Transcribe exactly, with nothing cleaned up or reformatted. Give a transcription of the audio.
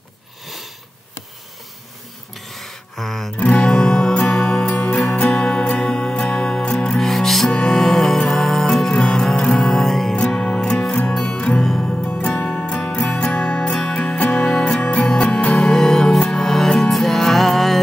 I never said I'd lie awake forever. If I die.